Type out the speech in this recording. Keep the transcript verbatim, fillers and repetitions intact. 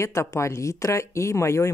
Это палитра и мое.